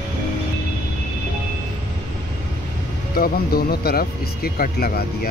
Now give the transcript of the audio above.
तो अब हम दोनों तरफ इसके कट लगा दिया।